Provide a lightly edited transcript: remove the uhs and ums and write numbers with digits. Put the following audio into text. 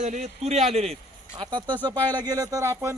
झाले, तुरे आलेले आहेत. आता तसं पाहायला गेलं तर आपण.